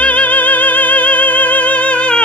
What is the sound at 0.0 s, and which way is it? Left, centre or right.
Music, left.